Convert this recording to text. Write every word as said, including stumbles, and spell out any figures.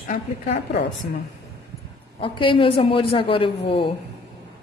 Aplicar a próxima. Ok, meus amores, agora eu vou